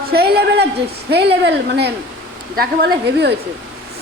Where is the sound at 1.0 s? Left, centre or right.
Right.